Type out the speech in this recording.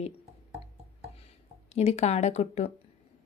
ఇది కాడకుట్టు.